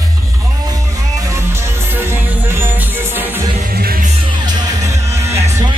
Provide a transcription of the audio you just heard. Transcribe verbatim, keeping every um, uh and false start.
Oh, Lord of mercy, mercy, mercy, mercy. That's right.